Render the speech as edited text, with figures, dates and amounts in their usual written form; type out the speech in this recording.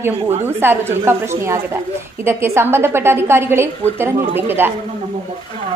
ಎಂಬುದು ಸಾರ್ವಜನಿಕ ಪ್ರಶ್ನೆಯಾಗಿದೆ. ಇದಕ್ಕೆ ಸಂಬಂಧಪಟ್ಟ ಅಧಿಕಾರಿಗಳೇ ಉತ್ತರ ನೀಡಬೇಕಿದೆ. ನಮ್ಮ ಮಕ್ಕಳ.